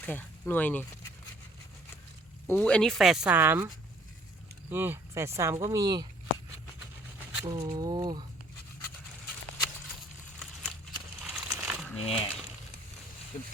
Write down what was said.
แค่หน่วยนี่ อู้อันนี้แฝดสาม นี่แฝดสามก็มี โอ้ นี่